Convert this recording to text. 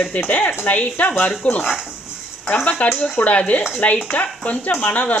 எடுத்துகிட்டு லைட்டாக வறுக்கணும். ரொம்ப கருகக்கூடாது, லைட்டாக கொஞ்சம் மணம் வர.